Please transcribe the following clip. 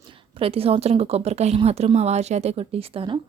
ప్రతి సంవత్సరం ఇంకా కొబ్బరికాయలు మాత్రం మా వారి చేతే కొట్టిస్తాను.